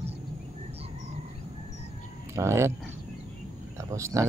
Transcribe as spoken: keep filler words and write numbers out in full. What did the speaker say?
Ayan. Tapos na.